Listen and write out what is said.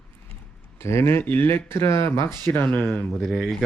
자, 얘는 일렉트라 막시라는 모델이에요.